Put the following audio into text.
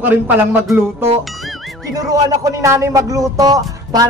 Ka rin palang magluto. Tinuruan ako ni nanay magluto para